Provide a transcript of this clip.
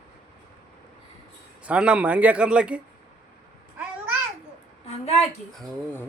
ಸಣ್ಣಮ್ಮ ಹಂಗೆ ಯಾಕಂದ್ಲಕ್ಕಿ? ಹಂಗಾಕಿ. ಹೌದು.